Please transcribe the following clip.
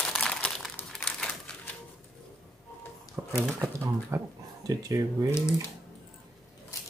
Dapat 4 CCW.